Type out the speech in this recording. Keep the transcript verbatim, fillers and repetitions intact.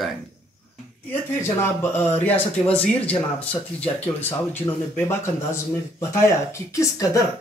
ये थे जनाब रियासती वज़ीर जनाब सतीश जारकीहोली साहब, जिन्होंने बेबाक अंदाज में बताया कि किस कदर।